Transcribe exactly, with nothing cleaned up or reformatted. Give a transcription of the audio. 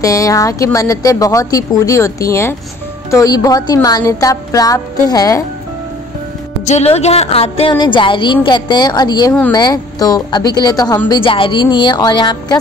हैं। यहाँ की मन्नतें बहुत ही पूरी होती हैं, तो ये बहुत ही मान्यता प्राप्त है। जो लोग यहाँ आते हैं उन्हें ज़ायरीन कहते हैं और ये हूँ मैं, तो अभी के लिए तो हम भी ज़ायरीन ही हैं। और यहाँ का।